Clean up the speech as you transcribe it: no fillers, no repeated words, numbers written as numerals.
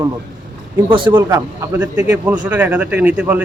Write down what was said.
সম্ভব, ইম্পসিবল কাম। আপনাদের থেকে 1500 টাকা 1000 টাকা নিতে পারলে।